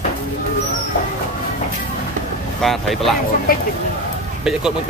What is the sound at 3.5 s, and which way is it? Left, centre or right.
Speech, left.